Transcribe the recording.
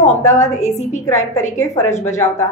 Ahmedabad ACP crime તરીકે ફરજ બજાવતા.